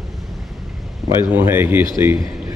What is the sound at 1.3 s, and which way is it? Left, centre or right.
A man's voice, centre.